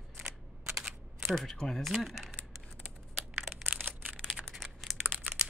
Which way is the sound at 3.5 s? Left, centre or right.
Right.